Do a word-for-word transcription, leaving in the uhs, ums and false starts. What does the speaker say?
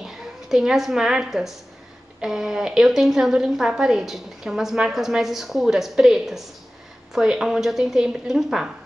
Tem as marcas, é, eu tentando limpar a parede, que é umas marcas mais escuras, pretas. Foi onde eu tentei limpar.